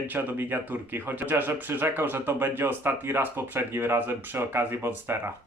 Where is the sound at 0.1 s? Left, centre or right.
Right.